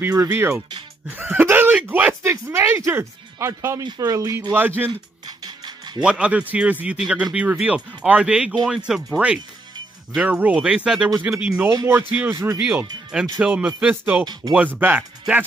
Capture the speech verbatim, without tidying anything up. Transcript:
Be revealed? The linguistics majors are coming for Elite Legend. What other tiers do you think are gonna be revealed? Are they going to break their rule? They said there was gonna be no more tiers revealed until Mephisto was back. That's